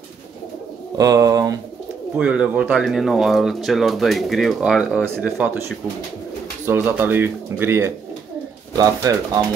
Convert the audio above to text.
Puiul de voltat linie nouă al celor doi, sidefatul și cu solzata lui grie. La fel, am